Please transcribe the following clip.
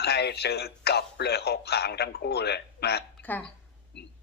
ให้ซื้อกลับเลยหกหางทั้งคู่เลยนะ ค่ะ